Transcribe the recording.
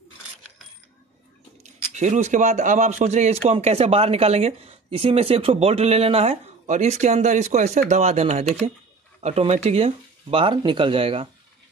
फिर उसके बाद अब आप सोच रहे हैं इसको हम कैसे बाहर निकालेंगे। इसी में से एक ठो बोल्ट ले लेना है और इसके अंदर इसको ऐसे दबा देना है। देखिए ऑटोमेटिक ये बाहर निकल जाएगा।